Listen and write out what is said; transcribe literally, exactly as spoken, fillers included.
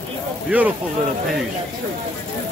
Beautiful little piece.